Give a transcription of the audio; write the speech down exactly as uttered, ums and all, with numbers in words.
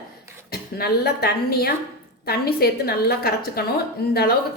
நல்லா தண்ணியாக தண்ணி சேர்த்து நல்லா கரைச்சிக்கணும். இந்த அளவுக்கு.